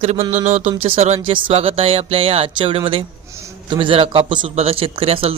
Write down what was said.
शेतकरी बंधूंनो, तुमचे सर्वांचे स्वागत आहे आपल्या या आजच्या व्हिडिओमध्ये. तुम्ही जरा कापूस उत्पादक शेतकरी असाल.